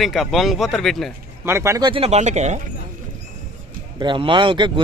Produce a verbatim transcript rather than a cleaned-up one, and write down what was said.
ఇంకా బొంగపోతారు పెట్టిన మనకు పనికి వచ్చిన బండకే బ్రహ్మాండం.